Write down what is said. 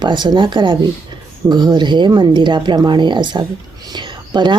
उपासना करावी. घर हे मंदिराप्रमाणे असावे. परा.